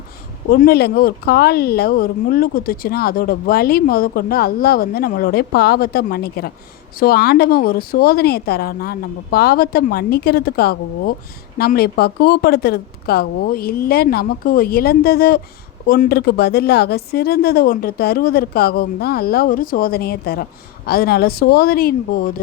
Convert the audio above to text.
ஒன்றும் இல்லைங்க, ஒரு காலில் ஒரு முள் குத்துச்சுன்னா அதோட வலி முதற்கொண்டு அல்லாஹ் வந்து நம்மளுடைய பாவத்தை மன்னிக்கிறான். ஸோ ஆண்டவன் ஒரு சோதனையை தரான்னா நம்ம பாவத்தை மன்னிக்கிறதுக்காகவோ, நம்மளை பக்குவப்படுத்துறதுக்காகவோ, இல்லை நமக்கு இழந்ததை ஒன்றுக்கு பதிலாக சிறந்ததை ஒன்று தருவதற்காகவும் தான் அல்லாஹ் ஒரு சோதனையை தரான். அதனால சோதனையின் போது.